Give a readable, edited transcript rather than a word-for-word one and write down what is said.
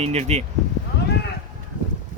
İndirdi.